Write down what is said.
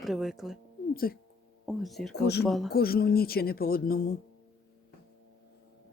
Привикли. Ну, це О, зірка впала. Кожну ніч і не по одному.